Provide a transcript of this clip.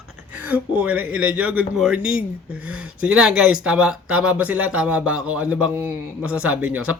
Pukin ng ina nyo, good morning. Sige na guys, tama ba sila? Tama ba ako? Ano bang masasabi nyo? Sa